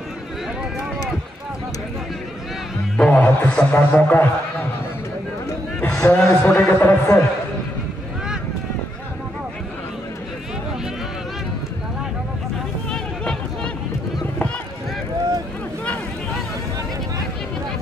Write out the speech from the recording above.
बहुत ही शानदार मौका सेवन स्पोर्टिंग की तरफ से।